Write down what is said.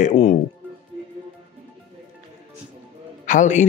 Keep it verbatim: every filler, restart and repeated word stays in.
U. Hal ini.